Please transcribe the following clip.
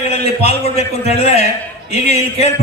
ಪಾಲ್ಗೊಳ್ಬೇಕು ಅಂತ ಹೇಳಿದ್ರೆ ಈಗ ಇಲ್ಲಿ.